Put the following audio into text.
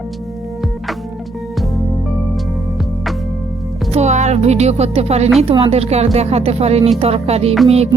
তো আর ভিডিও করতে পারিনি, তোমাদেরকে আর দেখাতে পারিনি তরকারি। মেঘ।